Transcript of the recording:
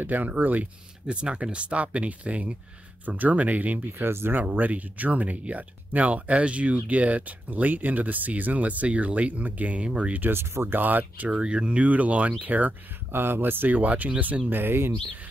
Down early, it's not going to stop anything from germinating because they're not ready to germinate yet. Now, as you get late into the season, let's say you're late in the game or you just forgot or you're new to lawn care. Let's say you're watching this in May and